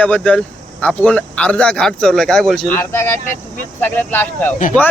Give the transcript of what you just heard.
याबद्दल आपण अर्धा घाट चढलोय, काय बोलशील? अर्धा घाट नाही, तुम्हीच सगळ्यात लास्ट. कोण?